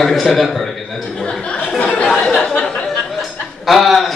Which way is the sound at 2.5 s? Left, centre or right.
Left.